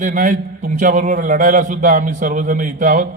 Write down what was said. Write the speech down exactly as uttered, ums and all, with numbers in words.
नाही, तुमच्याबरोबर लढायला सुद्धा आम्ही सर्वजण इथं आहोत.